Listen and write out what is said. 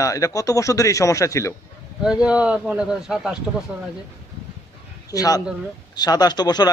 এটা কত বছর ধরে এই সমস্যা ছিল? এই যে মনে করেন 7-8 বছর আগে। 7-8 বছর।